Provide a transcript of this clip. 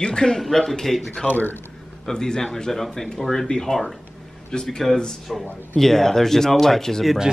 You couldn't replicate the color of these antlers, I don't think, or it'd be hard, just because. So white. Yeah, there's just touches of brown.